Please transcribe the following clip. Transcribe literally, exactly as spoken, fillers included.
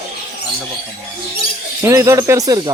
அந்த பக்கமா? இது இதோட பெருசு இருக்கா?